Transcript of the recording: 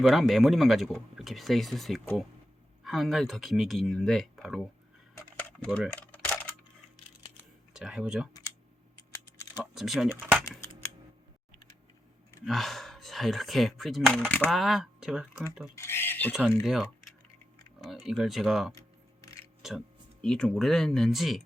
이거랑 메모리만 가지고 이렇게 비싸게 쓸 수 있고, 한 가지 더 기믹이 있는데 바로 이거를 자 해보죠. 잠시만요. 자, 이렇게 프리즘 메모리 제발 그만 또 고쳐왔는데요. 이걸 제가 이게 좀 오래됐는지.